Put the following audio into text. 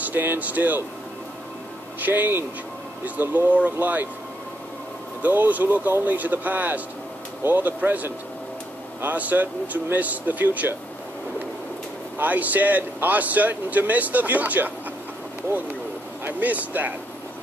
Stand still. Change is the law of life. And those who look only to the past or the present are certain to miss the future. I said are certain to miss the future. Oh, no, I missed that.